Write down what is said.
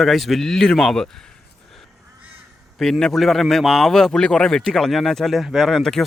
Guys, വലിയൊരു മാവ്. പിന്നെ പുള്ളി പറഞ്ഞ മാവ് പുള്ളി കുറേ വെട്ടിക്കളഞ്ഞു. എന്ന് വെച്ചാൽ വേറെ എന്തൊക്കെയോ.